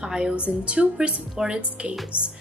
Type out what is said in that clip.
Piles and two presupported scales.